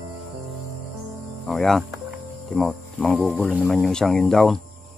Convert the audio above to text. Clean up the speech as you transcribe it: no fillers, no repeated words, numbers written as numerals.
O yan. Timo, manggugulo naman yung isang yun down.